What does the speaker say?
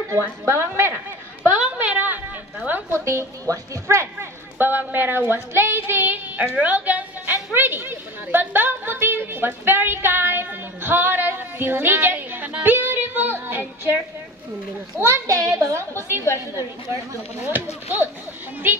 Was Bawang Merah. Bawang Merah and Bawang Putih was different. Bawang Merah was lazy, arrogant, and greedy. But Bawang Putih was very kind, honest, diligent, beautiful, and cheerful. One day, Bawang Putih went to the river to wash his clothes. She